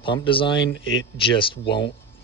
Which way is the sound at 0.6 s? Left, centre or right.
Left.